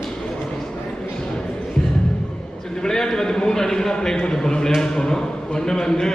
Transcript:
So இந்த விளையாட்டு வந்து மூணு அணிகளாக ப்ளே பண்ண போகிறோம், விளையாட போகிறோம். ஒன்று வந்து